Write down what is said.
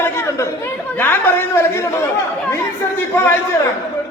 വിലക്കിയിട്ടുണ്ട്. ഞാൻ പറയുന്നത് വിലക്കിയിട്ടുണ്ട്. മിനിറ്റ്സ് എടുത്ത് ഇപ്പൊ വായിച്ചു തരാം.